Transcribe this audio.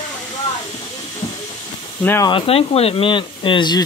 Now, I think what it meant is you